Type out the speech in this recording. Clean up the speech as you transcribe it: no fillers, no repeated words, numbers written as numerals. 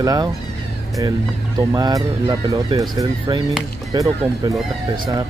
Lado, el tomar la pelota y hacer el framing, pero con pelotas pesadas.